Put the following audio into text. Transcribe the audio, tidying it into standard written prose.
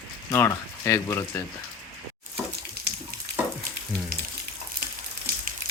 ನೋಡೋಣ ಹೇಗೆ ಬರುತ್ತೆ ಅಂತ.